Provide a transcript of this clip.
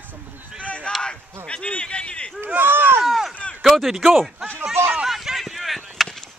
Go, Diddy, go!